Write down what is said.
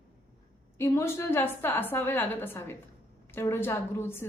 Emotional जास्त असावे लागत असावेत, तेवढं जागृत.